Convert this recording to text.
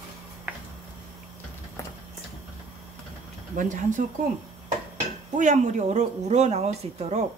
먼저 한 소끔 뿌얀 물이 우러나올 수 있도록.